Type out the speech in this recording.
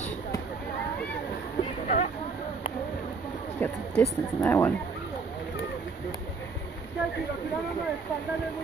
Got the distance on that one.